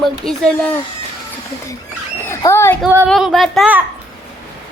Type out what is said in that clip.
Mag-isa na. Hoy, kawawang bata!